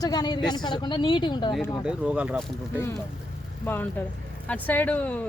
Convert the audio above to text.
కానీ ఇది కానీ పడకుండా నీట్గా ఉంటుంది. నీట్గా ఉంటాయి, రోగాలు రాకుండా ఉంటాయి, బాగుంటాయి. బాగుంటుంది. అటు సైడు.